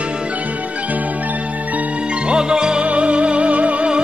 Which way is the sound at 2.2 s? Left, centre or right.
Right.